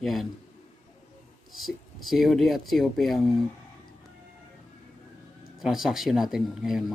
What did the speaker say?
Yan. COD at COP ang transaction natin ngayon.